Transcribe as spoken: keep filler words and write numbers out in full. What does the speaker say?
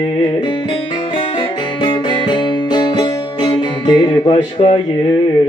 Bir başka yer.